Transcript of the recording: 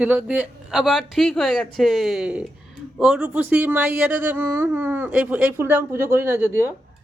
দিয়ে আবার ঠিক হয়ে গেছে। ও রূপসী মাইয়ার, এই ফুলটা আমি পুজো করি না যদিও।